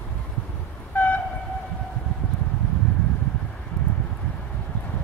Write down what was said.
(no speech)